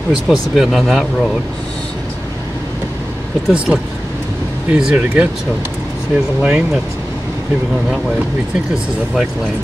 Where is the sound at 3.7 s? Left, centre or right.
Right.